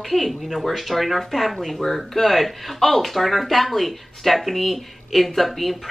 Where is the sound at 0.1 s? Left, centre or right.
Centre.